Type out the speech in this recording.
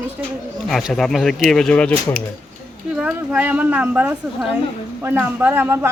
আচ্ছা, তো আপনার সাথে কীভাবে যোগাযোগ করবে? কীভাবে ভাই, আমার নাম্বার আছে ভাই, ওই নাম্বারে আমার।